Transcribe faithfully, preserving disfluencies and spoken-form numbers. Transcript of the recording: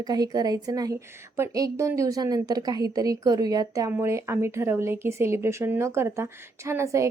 काही करायचं नाही, पण एक दोन दिवसानंतर काहीतरी करूया. त्यामुळे आम्ही ठरवले की सेलिब्रेशन न करता छान असं एक.